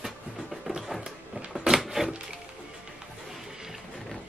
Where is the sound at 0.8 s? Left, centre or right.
Centre.